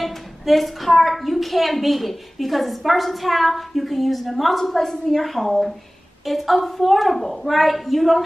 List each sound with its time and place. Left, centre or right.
0.0 s a woman's voice: centre